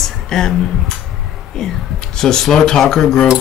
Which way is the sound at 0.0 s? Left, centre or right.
Centre.